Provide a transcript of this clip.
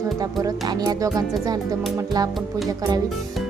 होता परत. आणि या दोघांचं झालं तर मग म्हटलं आपण पूजा करावी.